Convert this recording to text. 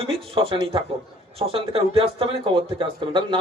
শ্মশানেই থাকো, শ্মশান থেকে আর উঠে আসতে হবে না, কবর থেকে আসতে হবে না। তাহলে।